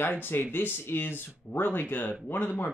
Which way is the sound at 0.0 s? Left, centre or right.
Left.